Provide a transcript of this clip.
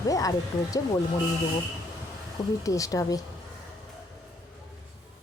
আর একটু হচ্ছে গোলমরিচ দেবো, খুবই টেস্ট হবে।